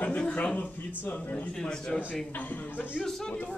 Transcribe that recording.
The crumb of pizza underneath my desk. Joking. But you said you were.